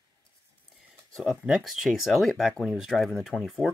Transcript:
So up next, Chase Elliott, back when he was driving the 24